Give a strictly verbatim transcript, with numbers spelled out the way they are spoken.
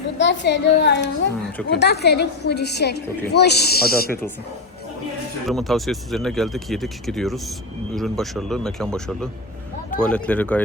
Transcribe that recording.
Bu da senin ayağın. Hmm, çok iyi. Bu da senin kuruşun. Çok iyi. Kuş. Hadi afiyet olsun. Ürünün tavsiyesi üzerine geldik, yedik, gidiyoruz. Ürün başarılı, mekan başarılı. Tuvaletleri gayet